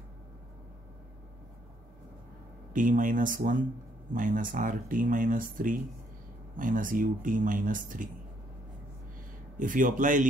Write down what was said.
T minus 1 minus R T minus 3 minus U T minus 3. If you apply